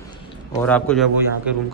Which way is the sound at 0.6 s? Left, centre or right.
Centre.